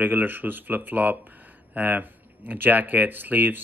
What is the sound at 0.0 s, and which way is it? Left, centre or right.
Speech, right.